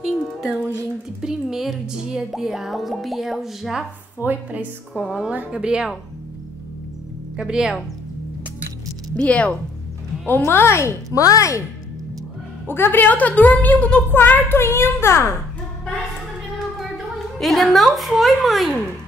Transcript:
Então, gente, primeiro dia de aula, o Biel já foi pra escola. Gabriel? Gabriel? Biel? Ô, mãe! Mãe! O Gabriel tá dormindo no quarto ainda! Rapaz, o Gabriel não acordou ainda. Ele não foi, mãe!